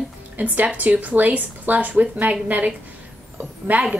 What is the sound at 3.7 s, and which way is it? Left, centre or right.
Speech, right.